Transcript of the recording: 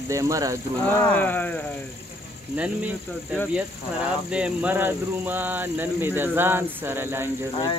دی مه رادرومه. نن مې طبیعت خراب دی مه رادرومه، نن مې د ځان سره لانجه ده.